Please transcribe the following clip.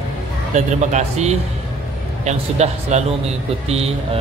Dan terima kasih yang sudah selalu mengikuti.